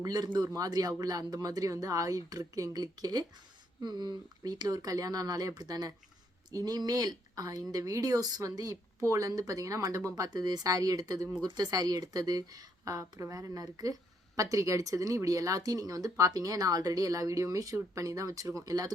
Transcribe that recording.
உள்ளேருந்து ஒரு மாதிரி ஆகும்ல, அந்த மாதிரி வந்து ஆகிட்டுருக்கு எங்களுக்கே. வீட்டில் ஒரு கல்யாணம்னாலே அப்படி தானே. இனிமேல் இந்த வீடியோஸ் வந்து இப்போலேருந்து பார்த்தீங்கன்னா மண்டபம் பார்த்தது, சாரீ எடுத்தது, முகூர்த்த சாரீ எடுத்தது, அப்புறம் வேறு என்ன இருக்குது, பத்திரிக்கை அடித்ததுன்னு இப்படி எல்லாத்தையும் நீங்கள் வந்து பார்ப்பீங்க. நான் ஆல்ரெடி எல்லா வீடியோவுமே ஷூட் பண்ணி தான் வச்சுருக்கோம். எல்லாத்துக்கும்.